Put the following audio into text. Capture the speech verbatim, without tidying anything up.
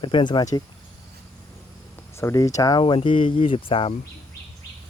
เพื่อนๆสมาชิก สวัสดีเช้าวันที่ ยี่สิบสาม